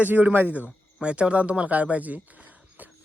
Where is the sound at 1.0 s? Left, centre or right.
Right.